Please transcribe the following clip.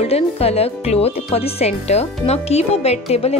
Golden color cloth for the center. Now keep a bed table.